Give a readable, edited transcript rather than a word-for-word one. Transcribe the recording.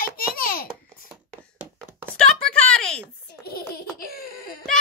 I didn't. Stop recording!